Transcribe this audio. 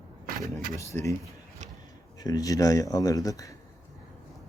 Şöyle göstereyim. Şöyle cilayı alırdık.